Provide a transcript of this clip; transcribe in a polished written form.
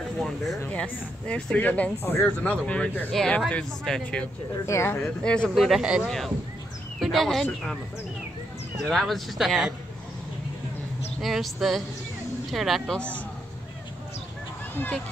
One there. Yes, there's the gibbons. Oh, here's another one right there. Yeah. Yep, there's a statue. Yeah, there's a Buddha head. Yeah. Buddha head. On the thing. Yeah, that one's just a head. There's the pterodactyls. Aren't they